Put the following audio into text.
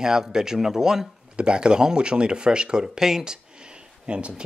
Have bedroom number 1 at the back of the home, which will need a fresh coat of paint and some